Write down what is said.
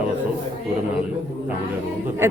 ദിവസവും പൂരം നാളിൽ കാമദേവ രൂപം.